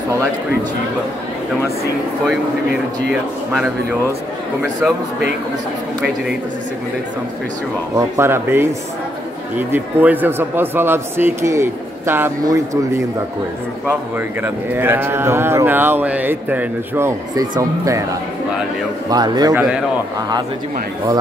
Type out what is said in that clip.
Pessoal lá de Curitiba. Então, assim, foi um primeiro dia maravilhoso. Começamos bem, começamos com o pé direito essa segunda edição do festival. Ó, parabéns. E depois eu só posso falar pra você que tá muito linda a coisa. Por favor, gratidão, bro. Não, é eterno, João. Vocês são fera. Valeu. Valeu, a galera, ó, arrasa demais. Olá.